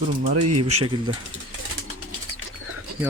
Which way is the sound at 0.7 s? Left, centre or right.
Centre.